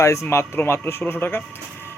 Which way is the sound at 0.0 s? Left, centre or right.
Left.